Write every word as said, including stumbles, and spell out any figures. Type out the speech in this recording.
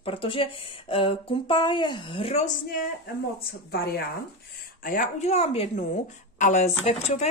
Protože kumpa je hrozně moc variant a já udělám jednu, ale z vepřové.